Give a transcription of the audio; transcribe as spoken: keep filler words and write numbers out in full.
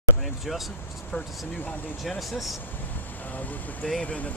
My name's Justin. Just purchased a new Hyundai Genesis. Uh, worked with Dave and the